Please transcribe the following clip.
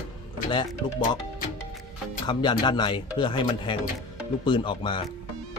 และลูกบล็อก ค้ำยันด้านในเพื่อให้มันแทงลูกปืนออกมา